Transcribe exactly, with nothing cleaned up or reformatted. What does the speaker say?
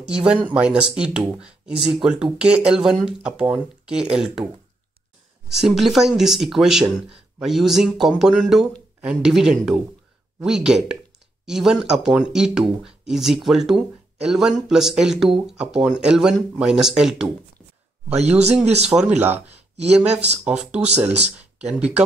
E one minus E two is equal to K L one upon K L two. Simplifying this equation by using componendo and dividendo, we get E one upon E two is equal to L one plus L two upon L one minus L two. By using this formula, E M Fs of two cells can be